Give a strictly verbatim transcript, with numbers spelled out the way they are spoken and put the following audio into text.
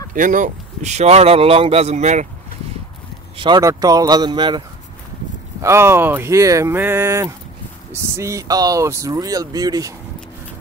You know, short or long doesn't matter. Short or tall doesn't matter. Oh, here, man. You see, oh, it's real beauty.